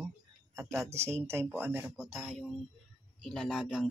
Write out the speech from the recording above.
At at the same time po ay meron po tayong ilalagang.